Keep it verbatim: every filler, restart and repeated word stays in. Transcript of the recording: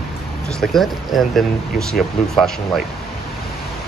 Just like that, and then you'll see a blue flashing light.